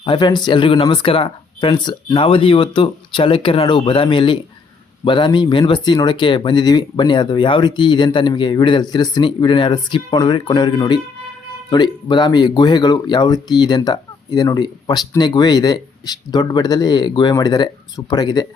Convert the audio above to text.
Hi friends, ಎಲ್ರಿಗೂ ನಮಸ್ಕಾರ. Friends, ನಾವದಿ ಇವತ್ತು ಚಾಲುಕ್ಯರ ನಾಡು ಬದಾಮಿಯಲ್ಲಿ ಬದಾಮಿ ಮೇನ್ ಬಸ್ತಿ ನೋಡೋಕ್ಕೆ ಬಂದಿದ್ದೀವಿ. ಬನ್ನಿ, ಅದು ಯಾವ ರೀತಿ ಇದೆ ಅಂತ ನಿಮಗೆ ವಿಡಿಯೋದಲ್ಲಿ ತಿಳಿಸ್ತೀನಿ. ವಿಡಿಯೋನ ಯಾರು ಸ್ಕಿಪ್ ಮಾಡೋರಿ, ಕೊನೆವರೆಗೂ ನೋಡಿ. ನೋಡಿ, ಬದಾಮಿ ಗುಹೆಗಳು ಯಾವ ರೀತಿ ಇದೆ ಅಂತ ಇದೆ ನೋಡಿ. ಫಸ್ಟ್ನೇ ಗುಹೆ ಇದೆ. ಇಷ್ಟು ದೊಡ್ಡ ಬೆಟ್ಟದಲ್ಲಿ ಗುಹೆ ಮಾಡಿದ್ದಾರೆ, ಸೂಪರಾಗಿದೆ.